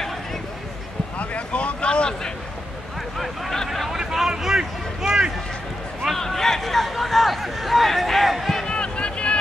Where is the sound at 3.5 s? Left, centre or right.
Centre.